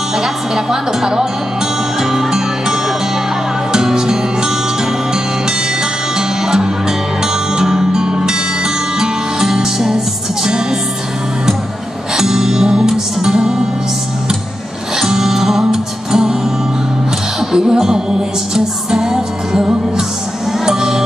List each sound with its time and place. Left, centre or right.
0.1 s speech: centre
2.0 s music: centre
6.1 s music: centre
12.2 s music: centre
15.0 s music: centre
17.4 s music: centre